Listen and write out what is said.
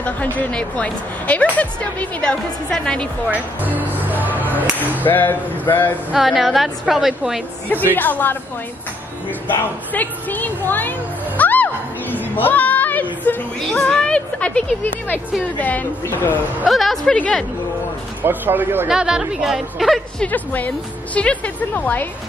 108 points. Avery could still beat me though, because he's at 94. Bad, he's bad. He's bad. Oh no, that's probably points. Could be a lot of points. He's bounced. 16 points? Oh! Easy money. What? Too easy. What? I think you beat me by 2 then. Oh, that was pretty good. Let's try to get like a No, that'll be good. She just wins. She just hits in the white.